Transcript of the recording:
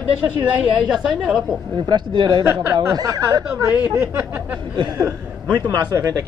Deixa a XRE e já sai nela, pô. Me empresta dinheiro aí pra comprar uma. Eu também. Muito massa o evento aqui.